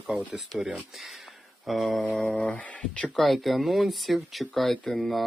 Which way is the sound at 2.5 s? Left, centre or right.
Left.